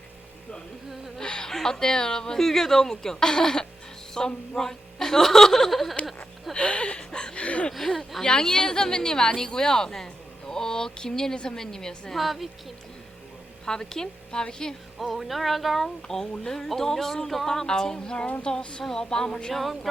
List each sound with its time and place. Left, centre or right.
1.2 s a sound: centre
1.5 s speech: centre
4.2 s a sound: centre
4.5 s speech: centre
6.5 s a sound: left
8.2 s speech: centre
12.1 s music: centre
13.7 s speech: centre
14.9 s music: centre
16.0 s speech: centre
18.4 s a sound: left
18.8 s speech: centre